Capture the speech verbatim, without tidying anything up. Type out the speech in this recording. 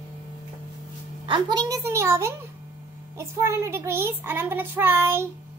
I'm putting this in the oven. It's four hundred degrees, and I'm gonna try.